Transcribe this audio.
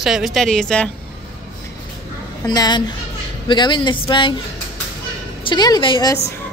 So it was dead easy. And then we go in this way to the elevators.